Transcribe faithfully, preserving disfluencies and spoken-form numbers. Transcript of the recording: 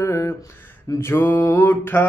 झूठा।